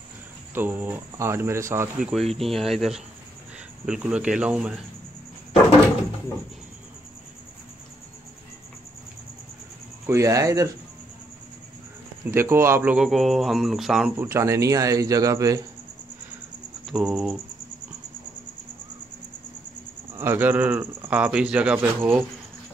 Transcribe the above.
तो आज मेरे साथ भी कोई नहीं है इधर, बिल्कुल अकेला हूँ मैं। कोई आया इधर? देखो आप लोगों को हम नुकसान पहुँचाने नहीं आए इस जगह पे। तो अगर आप इस जगह पे हो।